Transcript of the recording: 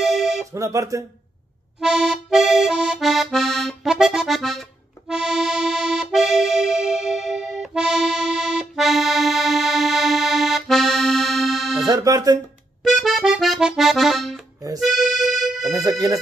Segunda parte. Tercera parte. Comienza aquí en